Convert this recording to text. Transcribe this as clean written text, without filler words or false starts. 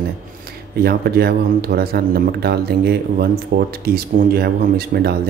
यहाँ पर जो है वो हम थोड़ा सा नमक डाल देंगे, 1/4 टीस्पून जो है वो हम इसमें डाल देंगे।